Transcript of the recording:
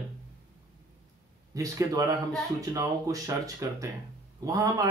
जिसके द्वारा हम सूचनाओं को सर्च करते हैं, वहां हम।